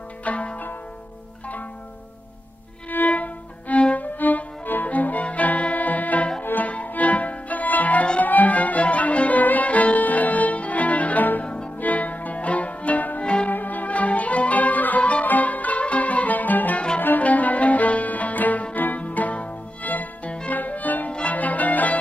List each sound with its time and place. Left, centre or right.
0.3 s zither: left
2.9 s violin: left
3.7 s music: left
4.0 s music: left
6.4 s music: left
6.7 s music: left
11.4 s music: left
11.8 s music: left
13.2 s music: left
13.5 s music: left
17.2 s music: left
21.1 s music: left
21.3 s music: left